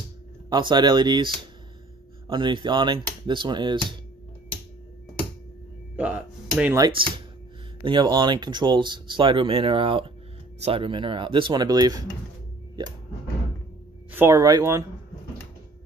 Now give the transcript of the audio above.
Outside LEDs underneath the awning. This one is main lights. Then you have awning controls, slide room in or out, slide room in or out. This one, I believe, yeah. Far right one.